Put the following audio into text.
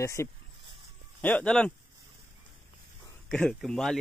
Sip. Ayo jalan. Kembali.